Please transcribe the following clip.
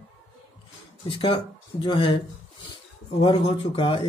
इसका जो है वर्ग हो चुका।